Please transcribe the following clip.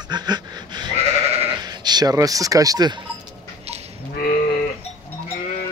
Şerefsiz kaçtı.